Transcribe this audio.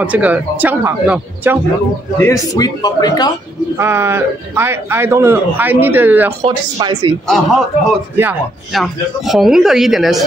这个姜黄，no 姜黄。 Here sweet paprika. I don't know. I need a hot spicy. Ah, hot, hot. Yeah. 红的一点的。